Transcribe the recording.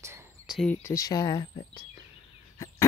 to share, but.